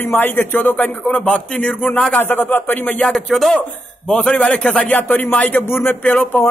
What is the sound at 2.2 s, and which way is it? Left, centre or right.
Speech, left.